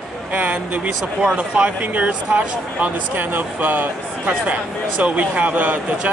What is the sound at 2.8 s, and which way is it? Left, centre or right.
Speech, right.